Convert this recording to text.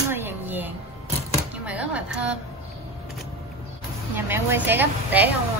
Hơi vàng vàng nhưng mà rất là thơm. Nhà mẹ quê sẽ gấp để ra ngoài.